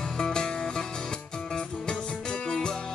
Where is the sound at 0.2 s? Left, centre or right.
Left.